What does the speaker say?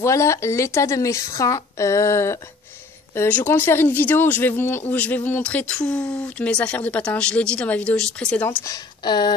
Voilà l'état de mes freins. Je compte faire une vidéo où je vais vous montrer toutes mes affaires de patins. Je l'ai dit dans ma vidéo juste précédente.